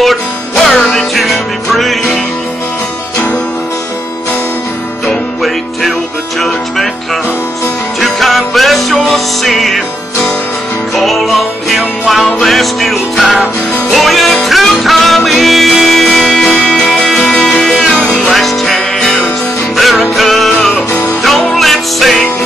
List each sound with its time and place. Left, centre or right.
0.0 s music: centre
5.0 s music: centre
8.0 s music: centre
11.0 s music: centre
20.9 s music: left
21.2 s music: centre